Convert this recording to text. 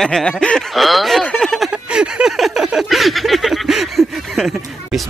Peace.